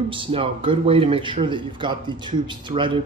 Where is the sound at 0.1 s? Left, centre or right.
Centre.